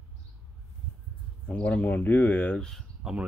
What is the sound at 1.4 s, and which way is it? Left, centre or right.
Speech, centre.